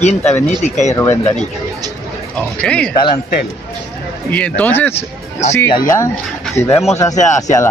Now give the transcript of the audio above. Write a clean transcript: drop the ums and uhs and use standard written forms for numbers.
Quinta Avenida y calle Rubén Darío. Ok. Está el Antel. Y entonces, hacia allá, si vemos hacia la